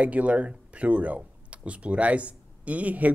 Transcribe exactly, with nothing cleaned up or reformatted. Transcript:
Irregular plural. Os plurais irregulares.